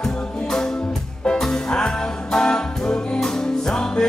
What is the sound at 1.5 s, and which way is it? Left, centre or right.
Music, centre.